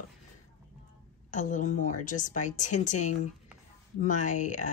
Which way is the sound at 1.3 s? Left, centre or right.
Left.